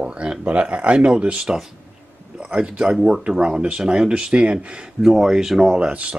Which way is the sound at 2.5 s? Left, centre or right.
Right.